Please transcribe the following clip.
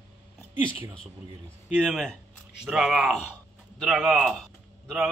Искина со бургерите. Идеме. Драга, драга, драга.